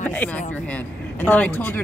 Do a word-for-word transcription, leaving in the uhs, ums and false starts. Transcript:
Smacked her head. And then I told her.